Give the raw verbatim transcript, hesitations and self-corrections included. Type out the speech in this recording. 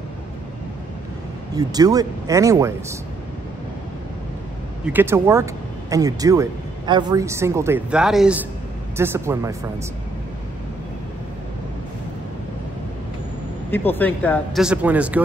You do it anyways. You get to work and you do it every single day. That is discipline, my friends. People think that discipline is good.